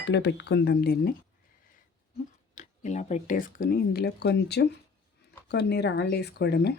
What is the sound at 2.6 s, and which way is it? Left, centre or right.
Speech, left.